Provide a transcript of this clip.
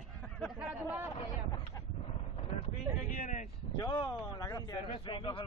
Deja la tumbada hacia allá. Delfín, ¿qué quieres? Yo, la gracia. Cerveza.